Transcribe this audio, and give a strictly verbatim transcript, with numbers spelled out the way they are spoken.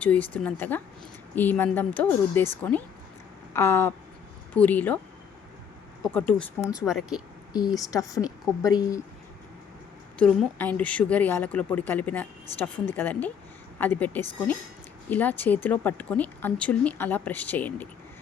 చూపిస్తున్నంతగా ఈ మందంతో రుద్దేసుకొని ఆ పూరీలో ఒక టూ స్పూన్స్ వరకు ఈ స్టఫ్ని, కొబ్బరి తురుము అండ్ షుగర్ యాలకుల పొడి కలిపిన స్టఫ్ ఉంది కదండి, అది పెట్టేసుకొని ఇలా చేతిలో పట్టుకొని అంచుల్ని అలా ప్రెస్ చేయండి.